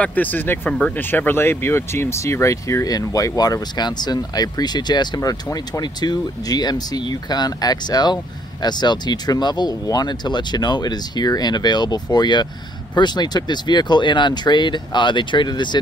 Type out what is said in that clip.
This is Nick from Burtness Chevrolet Buick GMC right here in Whitewater, Wisconsin. I appreciate you asking about our 2022 GMC Yukon XL SLT trim level. Wanted to let you know it is here and available for you. Personally took this vehicle in on trade. They traded this in.